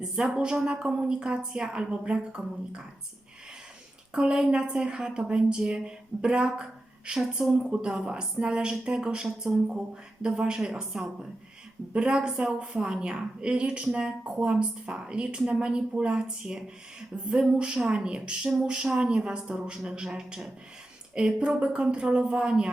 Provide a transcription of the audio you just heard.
Zaburzona komunikacja albo brak komunikacji. Kolejna cecha to będzie brak szacunku do Was, należytego szacunku do Waszej osoby, brak zaufania, liczne kłamstwa, liczne manipulacje, wymuszanie, przymuszanie Was do różnych rzeczy, próby kontrolowania.